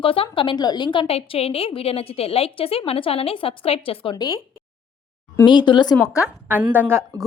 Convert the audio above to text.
కోసం కమెంట్లో లింక్ అని టైప్ చేయండి. వీడియో నచ్చితే లైక్ చేసి మన ఛానల్ని సబ్స్క్రైబ్ చేసుకోండి. మీ తులసి మొక్క అందంగా.